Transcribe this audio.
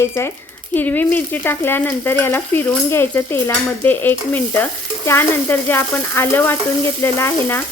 आहे. हिरवी मिरची टाकल्यानंतर याला फिरवून घ्यायचं तेलामध्ये 1 मिनटं. त्यानंतर जे आपण आलं वाटून घेतलेलं आहे ना.